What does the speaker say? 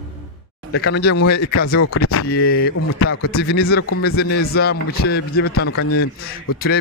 Reka nongere nkuhe ikaze wakurikiye Umutako TV. Nizere ko umeze neza mu bice bigiye bitandukanye uturebe.